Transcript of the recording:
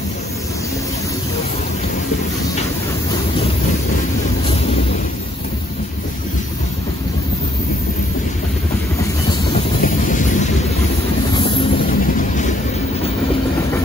(no speech)